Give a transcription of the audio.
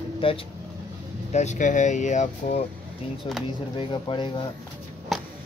Touch का है, ये आपको 320 रुपये का पड़ेगा।